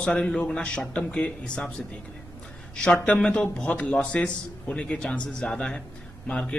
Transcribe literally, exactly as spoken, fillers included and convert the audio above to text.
सारे लोग ना शॉर्ट टर्म के हिसाब से देख रहे हैं। शॉर्ट टर्म में तो बहुत लॉसेस होने के चांसेस ज्यादा है। मार्केट।